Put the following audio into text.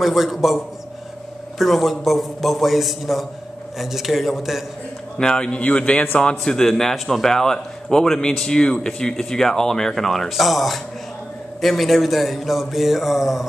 Much work both, pretty much work both ways, and just carry on with that. Now you advance on to the national ballot. What would it mean to you if you got All-American honors? It mean everything, being